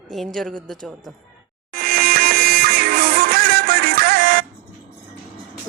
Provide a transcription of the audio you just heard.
ఏం జరుగుద్దో చూద్దాం. నువ్వు కనపడితే.